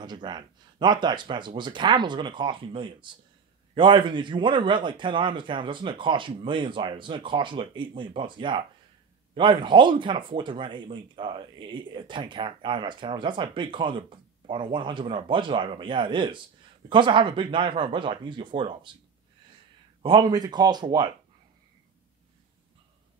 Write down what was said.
800 grand. Not that expensive. Was the cameras are going to cost me millions. You know, Ivan, if you want to rent like 10 IMAX cameras, that's going to cost you millions, Ivan. It's going to cost you like 8 million bucks. Yeah. You know, Ivan, Hollywood can't afford to rent 8 million, 10 IMAX cameras. That's like big cut on a 100 million budget, Ivan. But yeah, it is. Because I have a big 95 budget, I can easily afford it, obviously. But help me make the calls for what?